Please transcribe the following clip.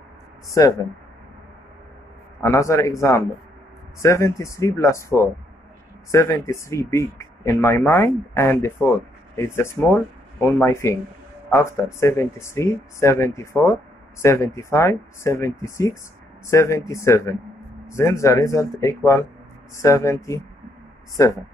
7. Another example, 73 plus 4. 73 big in my mind and 4 is small on my finger. After 73, 74, 75, 76, 77. Then the result equal 77.